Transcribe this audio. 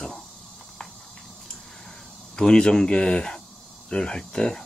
변위전계를 할 때.